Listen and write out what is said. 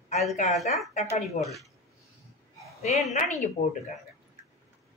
அதுக்காக தான் தக்காளி போடணும். வேணும்னா நீங்கள் போட்டுக்கோங்க.